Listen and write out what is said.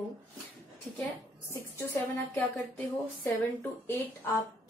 ठीक है, 6 to 7 आप क्या करते हो, 7 to 8 आप।